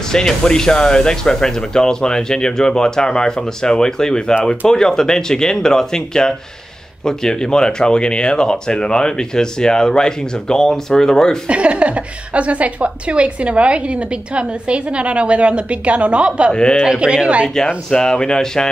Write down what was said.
Senior Footy Show. Thanks to our friends at McDonald's. My name's Genji. I'm joined by Tara Murray from the Sale Weekly. We've pulled you off the bench again, but I think, look, you might have trouble getting out of the hot seat at the moment because the ratings have gone through the roof. I was going to say 2 weeks in a row, hitting the big time of the season. I don't know whether I'm the big gun or not, but we'll take it anyway. Bring out the big guns. We know Shane.